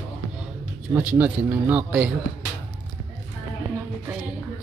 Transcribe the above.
Chúng nó chỉ nó kê.